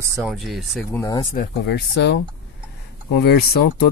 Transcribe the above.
De segunda antes da conversão. Conversão toda.